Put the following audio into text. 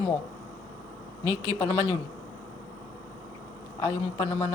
Mo. Nikki pa naman yun. Ayaw mo pa naman.